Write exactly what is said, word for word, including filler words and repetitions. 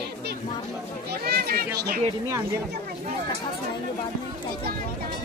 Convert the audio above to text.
मारने के बाद। कथा सुनाएंगे बाद में क्या क्या हुआ।